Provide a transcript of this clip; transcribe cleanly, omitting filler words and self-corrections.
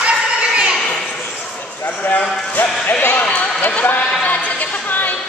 Wrap around. Yep, and behind. Legs back. Get behind.